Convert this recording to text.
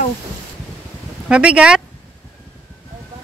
Mabigat?